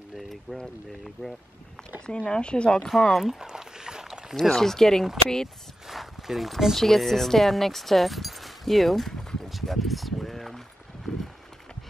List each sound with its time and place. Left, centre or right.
0.1 s boat: centre
2.0 s speech: left
2.9 s speech: centre
3.3 s a sound: centre
4.4 s speech: centre
5.9 s speech: centre
9.5 s a sound: centre